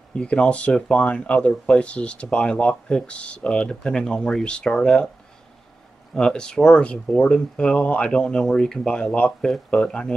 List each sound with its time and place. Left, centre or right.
0.1 s speech: centre
6.1 s speech: centre